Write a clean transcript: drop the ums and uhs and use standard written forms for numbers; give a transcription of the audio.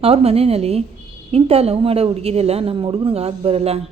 ಅವ್ರ ಮನೆಯಲ್ಲಿ ಇಂಥ ಲವ್ ಮಾಡೋ ಹುಡುಗಿರೆಲ್ಲ ನಮ್ಮ ಹುಡುಗನಿಗೆ ಆಗಿ ಬರಲ್ಲ.